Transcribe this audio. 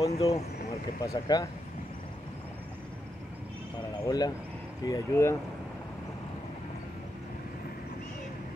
Fondo, vamos a ver qué pasa acá. Para la bola, pide ayuda.